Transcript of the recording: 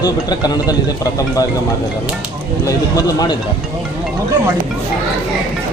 ಇದು ಬಿಟ್ಟರೆ ಕನ್ನಡದಲ್ಲಿ ಇದೆ ಪ್ರಥಮ ಬಾರಿಗೆ ಮಾಡಿರೋದಲ್ಲ? ಇಲ್ಲ, ಇದಕ್ಕೆ ಮೊದಲು ಮಾಡಿದ್ರ? ಮೊದಲು ಮಾಡಿದ್ವಿ.